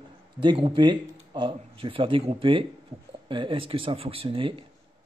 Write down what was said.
Dégrouper. Ah, je vais faire dégrouper. Est-ce que ça a fonctionné?